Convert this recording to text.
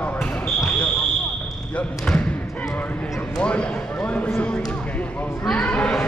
Right now. Yep. Yep. You already 1, 1, 2, 3, 4.